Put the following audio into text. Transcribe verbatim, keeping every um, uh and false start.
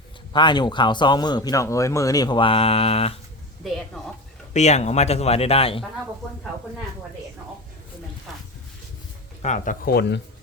ผ้าอยู่ขาวซองมือพี่น้องเอ้ยมือนี่เพราะว่า แดดเนาะ เปียงออกมาจากสวายได้ได้ ปลาเฮาบ่คนเขาคนหน้าเพราะว่าแดดเนาะเป็นมันค่ะ ข้าวตะคน